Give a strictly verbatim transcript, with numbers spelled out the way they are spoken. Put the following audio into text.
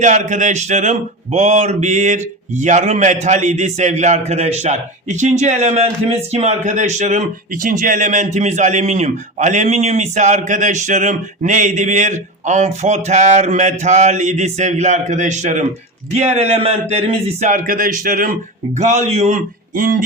Arkadaşlarım? Bor bir yarı metal idi sevgili arkadaşlar. İkinci elementimiz kim arkadaşlarım? İkinci elementimiz alüminyum. Alüminyum ise arkadaşlarım neydi? Bir amfoter metal idi sevgili arkadaşlarım. Diğer elementlerimiz ise arkadaşlarım galyum,